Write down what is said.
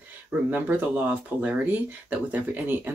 Remember the law of polarity, that with any